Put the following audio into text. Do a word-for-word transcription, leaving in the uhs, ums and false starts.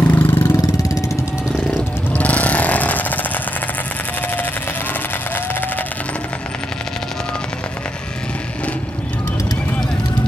(no speech)